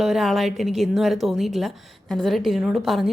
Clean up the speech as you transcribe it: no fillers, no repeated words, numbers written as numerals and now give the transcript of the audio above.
ഒരാളായിട്ട് എനിക്ക് ഇന്ന് വരെ തോന്നിയിട്ടില്ല. ഞാനിതുവരെ ടിനുവിനോട് പറഞ്ഞു.